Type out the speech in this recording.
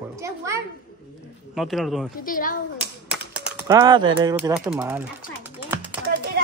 No, tíralo tú. Yo te grabo. Ah, Derek, lo tiraste mal.